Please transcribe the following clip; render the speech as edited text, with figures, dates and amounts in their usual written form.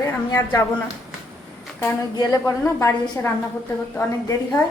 আমি আর যাব না, কারণ ওই গেলে পরে না বাড়ি এসে রান্না করতে করতে অনেক দেরি হয়।